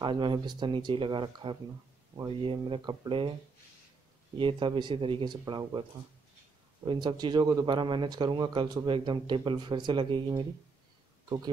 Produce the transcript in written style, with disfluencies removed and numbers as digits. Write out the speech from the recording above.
आज मैंने बिस्तर नीचे ही लगा रखा है अपना। और ये मेरे कपड़े, ये सब इसी तरीके से पड़ा हुआ था। तो इन सब चीज़ों को दोबारा मैनेज करूँगा कल सुबह, एकदम टेबल फिर से लगेगी मेरी, क्योंकि।